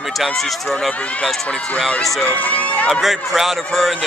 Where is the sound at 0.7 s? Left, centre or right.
Centre.